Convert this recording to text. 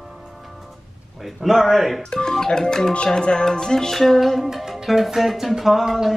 Wait, I'm not ready. Everything shines as it should, perfect and polished.